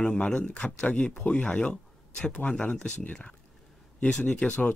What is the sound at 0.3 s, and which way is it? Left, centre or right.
Speech, centre.